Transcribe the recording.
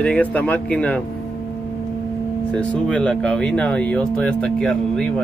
Miren esta máquina, se sube la cabina y yo estoy hasta aquí arriba.